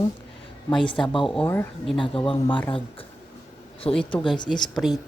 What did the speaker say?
may sabaw or ginagawang marag. So ito guys is prito.